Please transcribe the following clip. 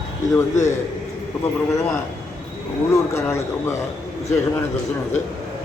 இது வந்து ரொம்ப பிரபலமாக உள்ளூர்காரர்களுக்கு ரொம்ப விசேஷமான தரிசனம் அது.